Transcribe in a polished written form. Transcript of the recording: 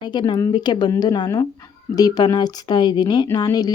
ನನಗೆ ನಂಬಿಕೆ ಬಂದು ನಾನು ದೀಪನ ಹಚ್ತಾ ಇದ್ದೀನಿ. ನಾನಿಲ್ಲಿ.